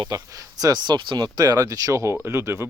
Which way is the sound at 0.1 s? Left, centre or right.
Right.